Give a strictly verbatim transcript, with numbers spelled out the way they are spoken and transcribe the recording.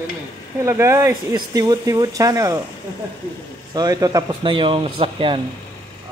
Hello guys, it's Tiwut Tiwut Channel. So ito, tapos na yung sasakyan.